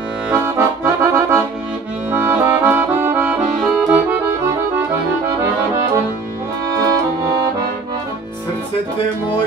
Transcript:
Srce te.